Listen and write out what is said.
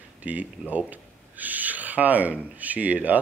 Die loopt schuin, zie je dat?